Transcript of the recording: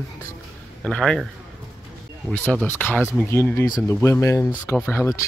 And higher. We saw those Cosmic Unities and the women's go for hella cheap.